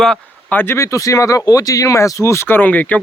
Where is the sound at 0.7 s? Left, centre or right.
Left.